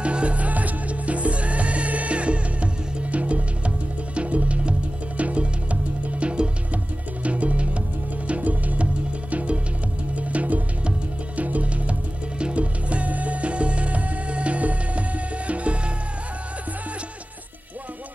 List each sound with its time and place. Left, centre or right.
0.0 s music: right